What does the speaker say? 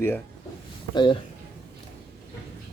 Dia. Ayo.